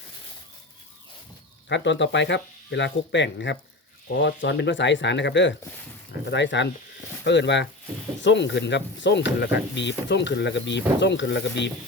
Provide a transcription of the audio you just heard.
ขั้นตอนต่อไปครับ เวลาคลุกแป้งนะครับ ขอสอนเป็นภาษาอีสานนะครับเด้อ ภาษาอีสานเขาเอ่นว่าส่งขึ้นครับส่งขึ้นแล้วก็บีบส่งขึ้นแล้วก็บีบส่งขึ้นแล้วก็บีบ